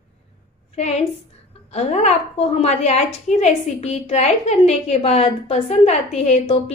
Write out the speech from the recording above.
Friends, अगर आपको हमारी आज की रेसिपी ट्राई करने के बाद पसंद आती है तो।